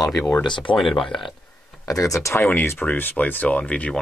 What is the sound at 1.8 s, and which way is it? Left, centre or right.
Speech, left.